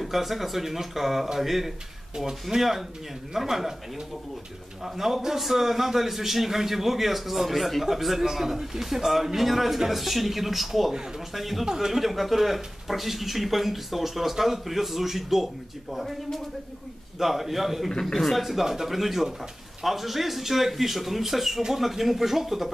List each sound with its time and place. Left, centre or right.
0.0 s a man's voice: centre
4.8 s a man's voice: centre
11.6 s a man's voice: centre
11.9 s speech: centre
17.2 s a man's voice: centre